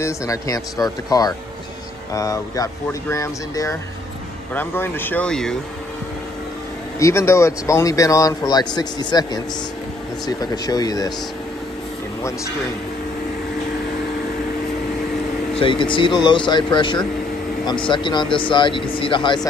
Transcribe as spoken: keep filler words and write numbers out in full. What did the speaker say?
And I can't start the car. Uh, we got forty grams in there, but I'm going to show you, even though it's only been on for like sixty seconds, let's see if I can show you this in one screen. So you can see the low side pressure. I'm sucking on this side. You can see the high side.